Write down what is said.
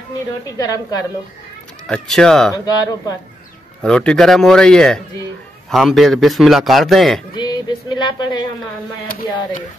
अपनी रोटी गरम कर लो। अच्छा, अंगारों पर रोटी गरम हो रही है जी। हम बिस्मिल्लाह कर दें? जी बिस्मिल्लाह पढ़े हम, मैं अभी आ रही हूँ।